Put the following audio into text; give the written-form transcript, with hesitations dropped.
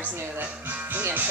Knew that we.